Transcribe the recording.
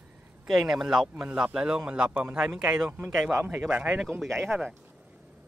Cái yên này mình lột lại luôn, mình lột và mình thay miếng cây luôn. Miếng cây bỏng thì các bạn thấy nó cũng bị gãy hết rồi.